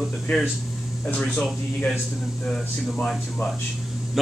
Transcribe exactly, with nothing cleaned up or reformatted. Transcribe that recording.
It appears as a result, you guys didn't uh, seem to mind too much.